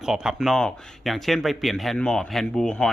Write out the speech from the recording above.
ขอพับนอก อย่างเช่นไปเปลี่ยนแฮนด์หมอบแฮนด์บลูฮอ